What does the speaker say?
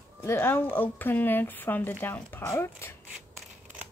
I'll open it from the down part.